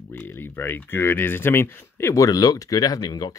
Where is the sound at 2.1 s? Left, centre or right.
Left.